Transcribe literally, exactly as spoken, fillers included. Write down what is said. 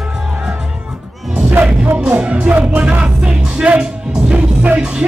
J, come on. Yo, when I say J, you say K.